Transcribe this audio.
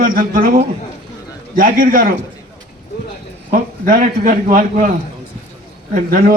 తెలుపుతున్నాము. జాకీర్ గారు, డైరెక్టర్ గారికి వారికి కూడా ధన్యవాదాలు.